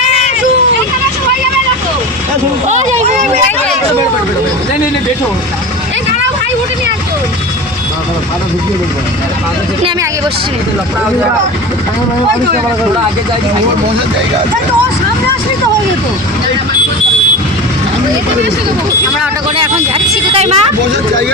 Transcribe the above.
আমি আগে বসছি। আমরা অটো করে এখন যাচ্ছি কোথায় মা?